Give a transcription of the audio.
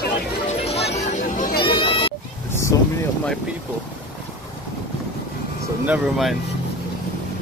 There's so many of my people. So never mind.